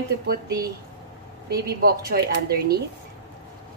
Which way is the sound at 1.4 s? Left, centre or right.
Right.